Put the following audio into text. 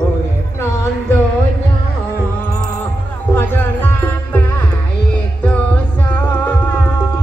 Urip nang donya aja nambahi dosa.